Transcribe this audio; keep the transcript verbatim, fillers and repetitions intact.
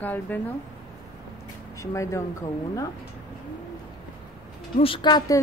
Galbenă și mai dă încă una. Mușcatele.